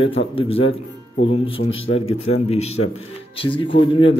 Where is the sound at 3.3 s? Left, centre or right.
Centre.